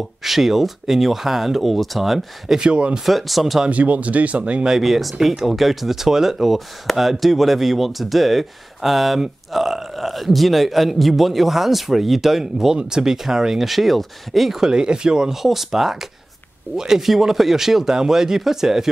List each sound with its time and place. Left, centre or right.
0.2 s speech: centre
2.5 s speech: right
3.1 s speech: centre
3.7 s speech: right
4.6 s speech: centre
14.6 s speech: centre
15.4 s speech: centre